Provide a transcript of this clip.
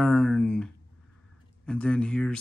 And then here's